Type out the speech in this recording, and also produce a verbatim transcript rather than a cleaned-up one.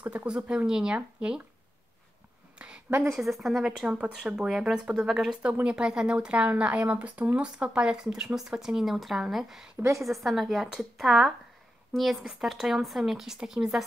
Wskutek uzupełnienia jej. Będę się zastanawiać, czy ją potrzebuję, biorąc pod uwagę, że jest to ogólnie paleta neutralna, a ja mam po prostu mnóstwo palet, w tym też mnóstwo cieni neutralnych. I będę się zastanawiała, czy ta nie jest wystarczającym jakimś takim.